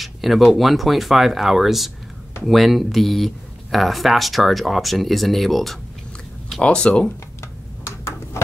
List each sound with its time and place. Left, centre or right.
0.0 s speech: centre
6.6 s speech: centre